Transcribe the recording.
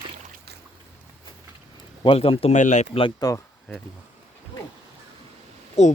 Welcome to my life vlog to. Ayan. Oh.